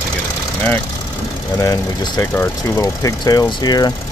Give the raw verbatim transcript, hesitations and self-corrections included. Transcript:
To get it to connect. And then we just take our two little pigtails here.